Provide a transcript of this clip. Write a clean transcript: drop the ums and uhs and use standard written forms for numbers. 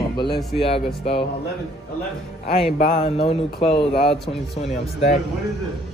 Balenciaga store. 11, 11. I ain't buying no new clothes all 2020. I'm stacking. What is it?